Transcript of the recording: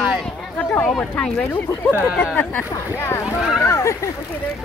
Koj raug overtime yuav ib lub kuv.